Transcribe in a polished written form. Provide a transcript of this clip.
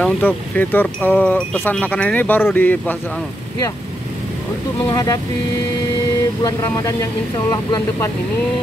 Untuk fitur pesan makanan ini baru di pas anu. Iya, untuk menghadapi bulan Ramadan yang insya Allah bulan depan ini.